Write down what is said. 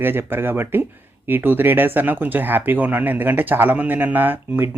చెప్పారు కాబట్టి ఈ 2-3 డేస్ అన్న కొంచెం హ్యాపీగా ఉండండి. ఎందుకంటే చాలామంది నిన్న మిడ్